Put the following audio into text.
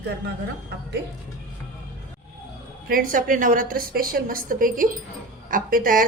गरमागरम आप्पे. फ्रेंड्स, आपले नवरात्र स्पेशल मस्तपैकी आप्पे तयार.